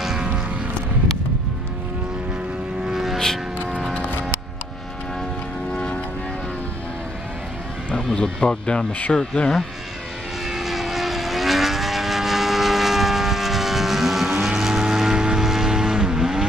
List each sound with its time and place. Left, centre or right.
0.0 s music: centre
2.9 s vehicle: centre
5.7 s vehicle: left
7.9 s speech: centre
10.5 s vehicle: centre